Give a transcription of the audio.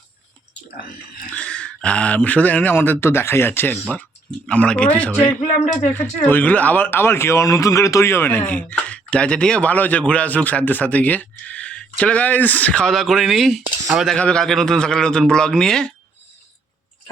আর শুধু এমনি আমাদের তো দেখাই যাচ্ছে একবার, আমরা গেছি সবাই। যেগুলো আমরা দেখেছি। ওইগুলো আবার আবার কি আবার নতুন করে তৈরি হবে নাকি? আচ্ছা ঠিক আছে, ভালো হয়েছে, ঘুরে আসুক স্যারদের সাথে গিয়ে। চলো গাইস, খাওয়া দাওয়া করে নিই, আবার দেখাবে কালকে নতুন সকালে নতুন ব্লগ নিয়ে।